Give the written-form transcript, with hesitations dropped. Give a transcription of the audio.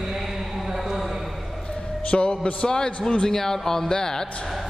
So besides losing out on that,